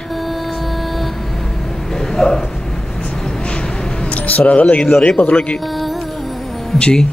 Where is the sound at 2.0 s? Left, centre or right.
Centre.